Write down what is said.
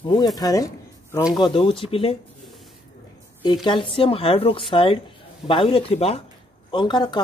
ମୁଁ ଏଠାରେ ରଙ୍ଗ ଦେଉଛି ପିଲେ। ଏଇ କ୍ୟାଲସିୟମ ହାଇଡ୍ରୋକ୍ସାଇଡ୍ ବାୟୁରେ ଥିବା ଅଙ୍ଗାରକାମ୍ଳ।